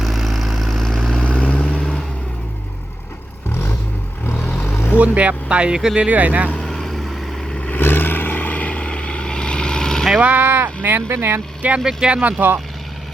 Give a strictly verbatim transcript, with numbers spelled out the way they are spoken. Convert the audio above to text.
ปูนแบบไต่ขึ้นเรื่อยๆนะ ให้ว่าแนนเป็นแนนแกนเป็นแกนมันเถาะ